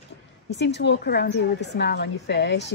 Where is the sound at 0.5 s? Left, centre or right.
Left.